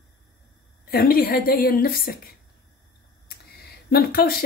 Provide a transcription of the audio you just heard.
اعملي هدايا لنفسك. ما نبقاوش.